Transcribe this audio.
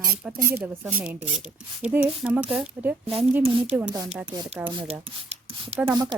45 ദിവസം വേണ്ടി വരും. ഇത് നമുക്ക് ഒരു 5 മിനിറ്റ് കൊണ്ട് ഉണ്ടാക്കിയെടുക്കാവുന്നതാണ്. ഇപ്പോൾ നമുക്ക്.